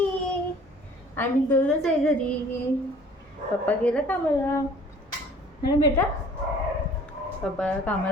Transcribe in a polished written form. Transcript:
आम्ही दोघंच आहे घरी. पप्पा गेला कामाला, है ना बेटा? पप्पा कामाला.